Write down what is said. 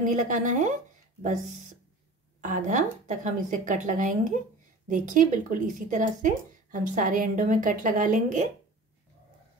नहीं लगाना है, बस आधा तक हम इसे कट लगाएंगे। देखिए बिल्कुल इसी तरह से हम सारे अंडों में कट लगा लेंगे।